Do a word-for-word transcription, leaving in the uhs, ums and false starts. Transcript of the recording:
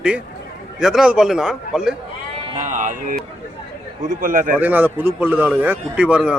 இது எத்தனாவது பல்லுண்ணா? பல்லு? அது புது பல்லா. பார்த்தீங்கன்னா அது புது பல்லு தானுங்க. குட்டி பாருங்க.